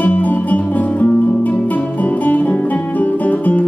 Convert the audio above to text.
(no speech)